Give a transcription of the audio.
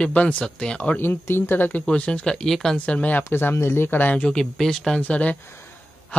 बन सकते हैं। और इन तीन तरह के क्वेश्चंस का एक आंसर मैं आपके सामने लेकर आया हूं जो कि बेस्ट आंसर है।